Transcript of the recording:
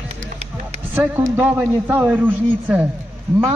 Sekundowe niecałe różnice.